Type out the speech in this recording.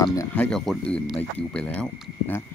เนี่ยให้กับคนอื่นในกิลด์ไปแล้วนะ